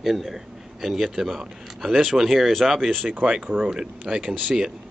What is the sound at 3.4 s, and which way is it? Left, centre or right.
Speech, right.